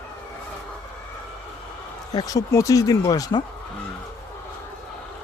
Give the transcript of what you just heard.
125 দিন বয়স না?